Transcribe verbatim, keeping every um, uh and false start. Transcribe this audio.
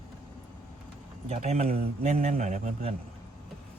ยัดให้มันแน่นๆหน่อยนะเพื่อนๆ